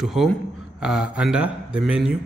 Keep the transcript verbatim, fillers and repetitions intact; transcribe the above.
To home uh, under the menu.